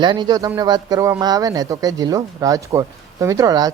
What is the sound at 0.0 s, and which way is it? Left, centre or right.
Speech, centre.